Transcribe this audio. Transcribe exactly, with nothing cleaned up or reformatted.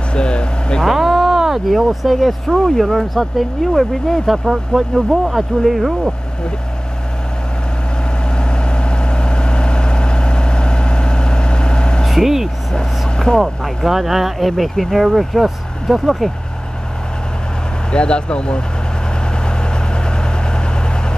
Uh, McDonald's. Ah, the old saying is true. You learn something new every day. T'apprends quoi de nouveau à tous les jours. Oui. Jesus, oh my God, uh, it makes me nervous just just looking. Yeah, that's no more.